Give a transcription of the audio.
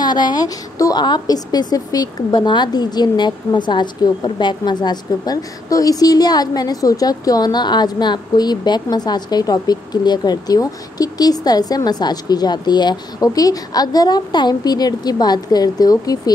आ रहा है तो आप स्पेसिफिक बना दीजिए नेक मसाज के ऊपर, बैक मसाज के ऊपर। तो इसीलिए आज मैंने सोचा क्यों ना आज मैं आपको ये बैक मसाज का ही टॉपिक क्लियर करती हूँ कि किस तरह से मसाज की जाती है। ओके, अगर आप टाइम पीरियड की बात करते हो कि